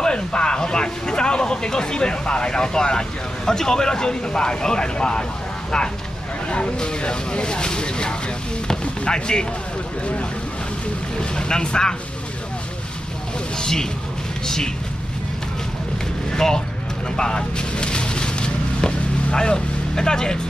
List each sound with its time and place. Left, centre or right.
0.0 s speech: left
6.5 s speech: left
11.1 s speech: centre
13.6 s speech: centre
16.3 s speech: centre
17.2 s vehicle: centre